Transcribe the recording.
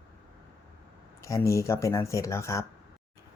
แค่นี้ก็เป็นอันเสร็จแล้วครับ